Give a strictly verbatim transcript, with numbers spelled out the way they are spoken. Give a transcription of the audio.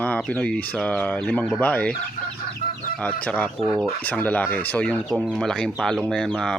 Mga Pinoy, sa limang babae at saka po isang lalaki. So yung pong malaking palong na yan, mga.